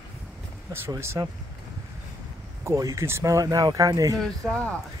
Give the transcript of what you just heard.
That's right, Sam. Go on, you can smell it now, can't you? There's that.